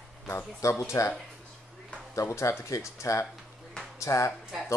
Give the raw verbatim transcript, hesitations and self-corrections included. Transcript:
Now double tap. Double tap the kicks. Tap. Tap. Tap.